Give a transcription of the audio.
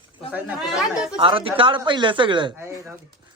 पुसायचं नाही, पुसायचं नाही. अरे ती काढ पहिलं सगळं. आहे, राहू दे.